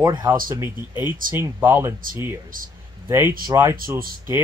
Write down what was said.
Courthouse to meet the 18 volunteers. They tried to scare.